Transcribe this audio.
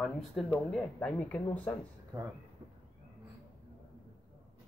And you still down there. That ain't making no sense. Can't.